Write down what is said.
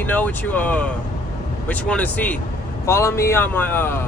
Know what you want to see. Follow me on my